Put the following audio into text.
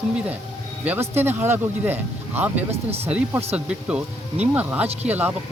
ತುಂಬಿದೆ, ವ್ಯವಸ್ಥೆನೇ ಹಾಳಾಗೋಗಿದೆ. ಆ ವ್ಯವಸ್ಥೆನ ಸರಿಪಡಿಸೋದು ಬಿಟ್ಟು ನಿಮ್ಮ ರಾಜಕೀಯ ಲಾಭ.